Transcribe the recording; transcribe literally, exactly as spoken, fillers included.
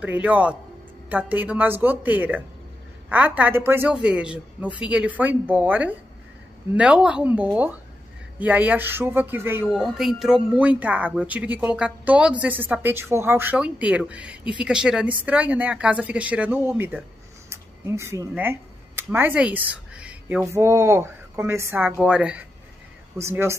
Pra ele, ó, tá tendo umas goteiras. Ah, tá, depois eu vejo. No fim, ele foi embora, não arrumou. E aí, a chuva que veio ontem entrou muita água. Eu tive que colocar todos esses tapetes, forrar o chão inteiro. E fica cheirando estranho, né? A casa fica cheirando úmida. Enfim, né? Mas é isso. Eu vou começar agora os meus